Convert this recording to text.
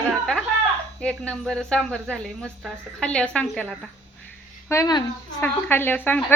आता एक नंबर सांबर झाले मस्त असं. खाल्ल्यावर सांगतेला आता. होय मामी, खाल्ल्यावर सांगता.